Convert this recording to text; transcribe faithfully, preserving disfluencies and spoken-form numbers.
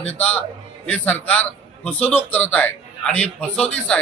अन्यथा हे सरकार फसवणूक करत आहे आणि हे फसवणीस आहे.